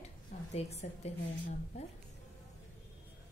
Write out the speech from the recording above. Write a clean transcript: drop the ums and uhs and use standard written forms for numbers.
आप देख सकते हो यहाँ पर।